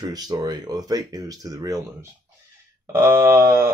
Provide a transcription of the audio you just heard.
True story, or the fake news to the real news.